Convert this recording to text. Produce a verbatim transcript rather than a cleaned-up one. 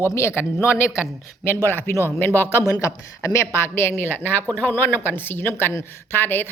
วเมียกันนอนในกันแม่นบ่ล่ะพี่น้องแม่นบ่ก็เหมือนกับแม่ปากแดงนี่แหละนะคะคนเฮานอนนำกันสีนำกันท่าใด